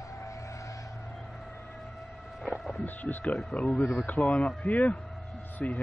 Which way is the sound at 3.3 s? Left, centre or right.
Left.